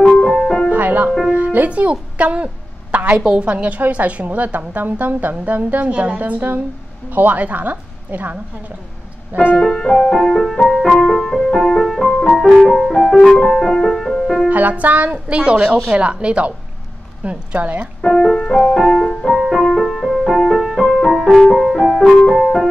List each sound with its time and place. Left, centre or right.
0.2 s music: centre
0.7 s music: right
3.3 s a woman's voice: centre
9.6 s music: centre
14.5 s a woman's voice: right
18.0 s speech: centre
18.9 s music: centre
19.3 s music: centre